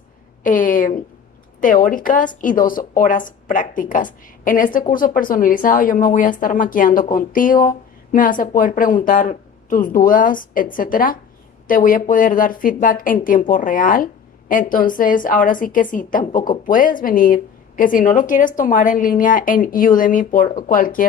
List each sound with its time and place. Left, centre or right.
0.4 s speech: left